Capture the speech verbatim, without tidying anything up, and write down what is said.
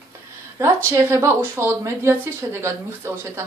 რაც შეეხება უშუალოდ მედიაციის შედეგად მიღწეულ შეთანხმებას.